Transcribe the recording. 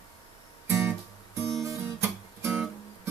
(no speech)